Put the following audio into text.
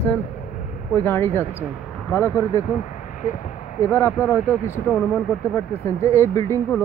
ওই গাড়ি যাচ্ছে, ভালো করে দেখুন। এবার আপনারা হয়তো কিছুটা অনুমান করতে পারতেছেন যে এই বিল্ডিংগুলো।